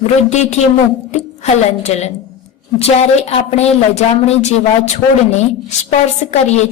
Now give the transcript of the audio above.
વૃદ્ધિથી મુક્ત હલનચલન. જ્યારે આપણે લજામણી જેવા છોડને સ્પર્શ કરીએ.